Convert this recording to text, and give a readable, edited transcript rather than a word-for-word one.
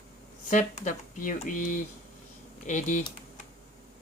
ZWEAD.